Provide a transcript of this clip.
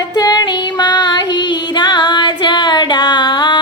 નથણીમાં હીરા જડા.